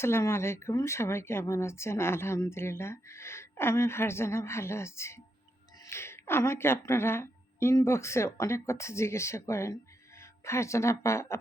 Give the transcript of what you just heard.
আসসালামু আলাইকুম। সবাই কেমন আছেন? আলহামদুলিল্লাহ, আমি ফারজানা ভালো আছি। আমাকে আপনারা ইনবক্সে অনেক কথা জিজ্ঞাসা করেন, ফারজানা আপা।